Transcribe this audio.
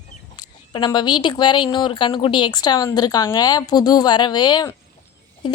இப்போ நம்ம வீட்டுக்கு வேறு இன்னொரு கன்றுக்குட்டி எக்ஸ்ட்ரா வந்திருக்காங்க, புது வரவு. இது.